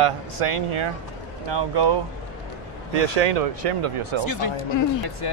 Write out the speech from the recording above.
Zane here. Now go be ashamed of yourself. Excuse me.